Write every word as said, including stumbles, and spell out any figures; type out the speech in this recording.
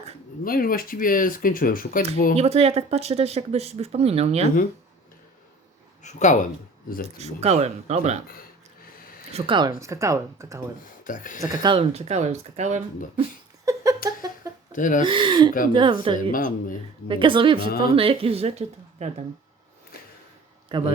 No już właściwie skończyłem szukać, bo Nie, bo to ja tak patrzę też, jakbyś byś pominął, nie? Mhm. Szukałem Z. Szukałem, dobra. Szukałem, skakałem, kakałem. Tak. Zakakałem, czekałem, skakałem. Dobrze. Teraz szukamy C. Dobra, jest. Mamy. Jak ja sobie mucha. przypomnę jakieś rzeczy, to gadam.